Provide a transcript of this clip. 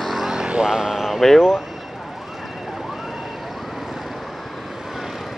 Quà biếu.